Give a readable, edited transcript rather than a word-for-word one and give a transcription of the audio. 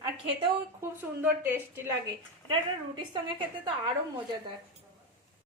আর খেতেও খুব সুন্দর টেস্টি লাগে। এটা একটা রুটির সঙ্গে খেতে তো আরও মজাদার।